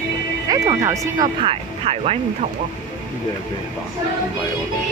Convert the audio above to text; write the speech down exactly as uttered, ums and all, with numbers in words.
誒，同頭先個排排位唔同喎。呢隻係俾人打，唔係我。